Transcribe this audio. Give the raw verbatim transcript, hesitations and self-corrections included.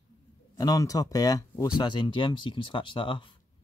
And on top here, also has indium, so you can scratch that off.